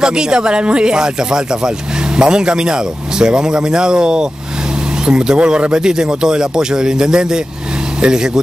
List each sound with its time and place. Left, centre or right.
0.0 s speech: centre